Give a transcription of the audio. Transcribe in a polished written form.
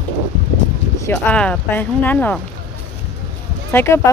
Xyov à, pais hoob nab los. Txhais koj pab.